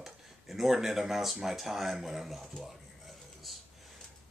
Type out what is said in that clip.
Inordinate amounts of my time when I'm not vlogging, that is.